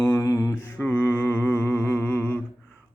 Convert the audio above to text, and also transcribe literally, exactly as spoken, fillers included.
সুর।